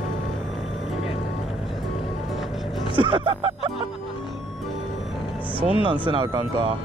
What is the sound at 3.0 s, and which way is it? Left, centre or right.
Speech, right.